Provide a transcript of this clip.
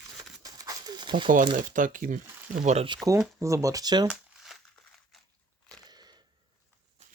Pakowane w takim woreczku. Zobaczcie.